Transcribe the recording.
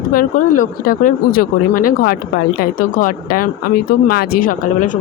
বার করে লক্ষ্মী ঠাকুরের পুজো করি, মানে ঘট পাল্টাই। তো ঘরটা আমি তো মাজি সকালবেলা।